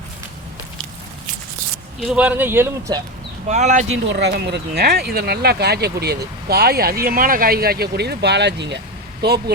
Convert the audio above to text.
இது பாருங்க, எலுமிச்சை பாலாஜின்னு ஒரு ரகம் இருக்குங்க. இது நல்லா காய்க்கக்கூடியது. காய் அதிகமான காய் காய்க்கக்கூடியது பாலாஜிங்க. தோப்பு.